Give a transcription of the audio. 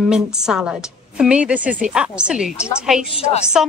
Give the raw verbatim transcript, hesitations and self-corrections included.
Mint salad. For me, this is the absolute taste of summer.